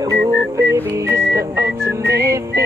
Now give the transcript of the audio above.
Ooh, baby, it's the ultimate.